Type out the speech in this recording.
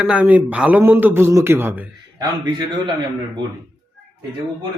না, আমি ভালো মন্দ বুঝবো কিভাবে? এখন বিষয়টা হলো আমি আপনার বলি, এই যে উপরে।